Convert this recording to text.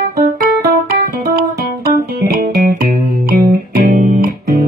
(no speech)